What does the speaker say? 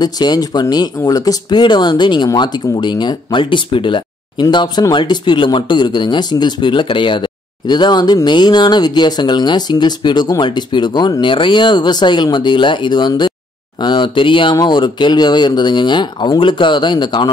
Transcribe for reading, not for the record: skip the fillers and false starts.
Change பண்ணி உங்களுக்கு ஸ்பீடை வந்து நீங்கள் மாற்றிக்க முடியுங்க மல்டி ஸ்பீடில். இந்த ஆப்ஷன் மல்டி ஸ்பீடில் மட்டும் இருக்குதுங்க, சிங்கிள் ஸ்பீடில் கிடையாது. இதுதான் வந்து மெயினான வித்தியாசங்கள்ங்க சிங்கிள் ஸ்பீடுக்கும் மல்டி ஸ்பீடுக்கும். நிறைய விவசாயிகள் மத்தியில் இது வந்து தெரியாமல் ஒரு கேள்வியாகவே இருந்ததுங்க. அவங்களுக்காக தான் இந்த காணொலி.